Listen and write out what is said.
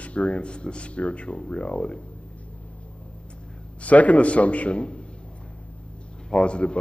Experience this spiritual reality. Second assumption posited by